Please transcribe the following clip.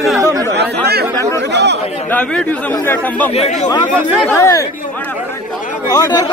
دا ویډیو زموږ اټم بم دی.